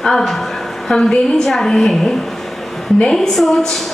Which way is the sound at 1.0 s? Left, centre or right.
Centre.